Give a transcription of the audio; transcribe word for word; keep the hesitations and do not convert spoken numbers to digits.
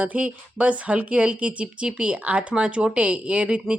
નથી, બસ હલકી હલકી ચીપચીપી હાથમાં ચોટે એ રીતની.